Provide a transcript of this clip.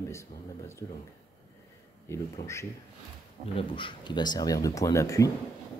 Abaissement de la base de langue. Et le plancher de la bouche qui va servir de point d'appui.